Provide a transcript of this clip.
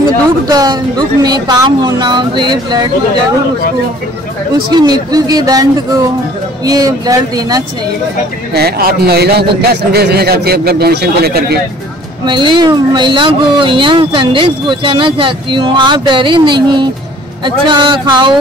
दुख में काम होना तो ये ब्लड जरूर उसको उसकी मृत्यु के दंड को ये ब्लड देना चाहिए। आप महिलाओं को क्या संदेश देना चाहती है ब्लड डोनेशन को लेकर के? मैं महिला को यह संदेश पहुंचाना चाहती हूँ, आप डरे नहीं, अच्छा खाओ।